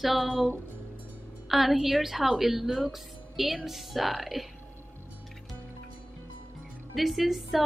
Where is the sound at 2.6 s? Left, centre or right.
Centre.